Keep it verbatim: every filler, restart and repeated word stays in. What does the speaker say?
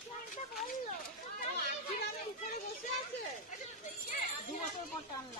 দু বছর পর টানলাম।